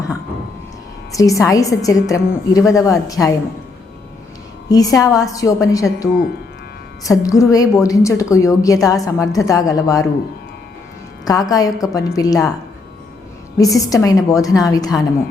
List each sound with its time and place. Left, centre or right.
1.1 s a woman's voice: centre
4.7 s a woman's voice: centre
11.3 s a woman's voice: centre
13.6 s a woman's voice: centre